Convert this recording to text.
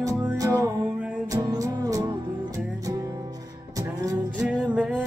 Were your age, we were older than you. And Jimmy.